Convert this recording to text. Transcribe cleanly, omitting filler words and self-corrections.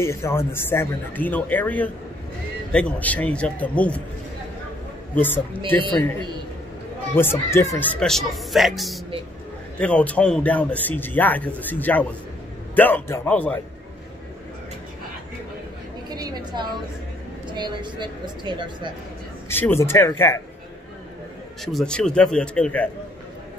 If y'all in the San Bernardino area, they gonna change up the movie with some different special effects. They're gonna tone down the CGI because the CGI was dumb. I was like, you couldn't even tell Taylor Swift was Taylor Swift. She was a Taylor cat. She was definitely a Taylor cat.